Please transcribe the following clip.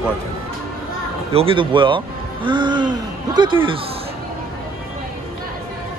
것 같아요. 여기도 뭐야? Look at this.